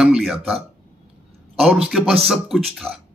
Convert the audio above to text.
लिया था और उसके पास सब कुछ था।